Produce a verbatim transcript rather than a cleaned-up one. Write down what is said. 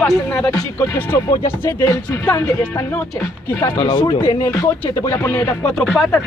Pasa nada, chicos, yo solo voy a ser el sultán de esta noche. Quizás te insulte en el coche, te voy a poner a cuatro patas.